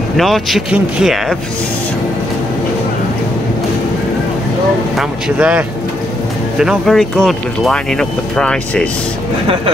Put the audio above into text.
No chicken Kievs. How much are they? They're not very good with lining up the prices.